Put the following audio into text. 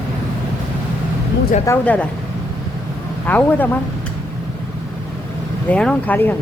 હું જતા આવું દાદા, આવું હોય તમારે રેણો ખાલી.